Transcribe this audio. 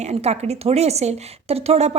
आणि काकडी थोडी असेल तर थोडा.